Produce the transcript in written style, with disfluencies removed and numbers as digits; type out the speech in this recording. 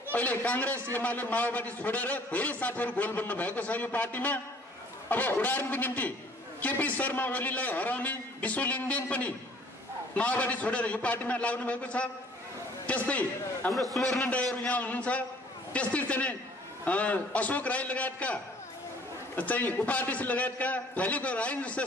अहिले काङ्ग्रेस, एमाले, माओवादी छोडेर धेरै साथीहरू गोल बन्नु भएको छ यो पार्टीमा। अब उदाहरणको निम्ति केपी शर्मा ओलीलाई हराउने विश्व लिङ्गदेन पनि माओवादी छोडेर यो पार्टीमा लाग्नु भएको छ। त्यस्तै हाम्रो सुवर्ण दाईहरू यहाँ हुनुहुन्छ। त्यस्तै चाहिँ अशोक राई लगायतका चाहिँ उपाध्यक्ष लगायतका भ्यालीको राजेन्द्र।